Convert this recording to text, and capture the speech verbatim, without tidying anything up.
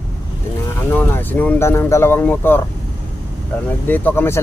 Ina, ano na, sinundan ng dalawang motor. Pero dito kami sa